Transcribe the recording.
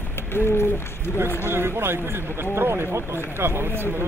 Üks muidugi kunagi küsis mu käest droonifotosid ka, ma mõtlesin, ma.